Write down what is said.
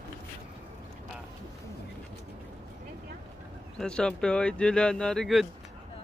Sa Champion Julian, very good.